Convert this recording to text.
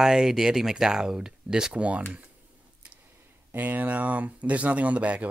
The Eddie McDowd, Disc 1. And there's nothing on the back of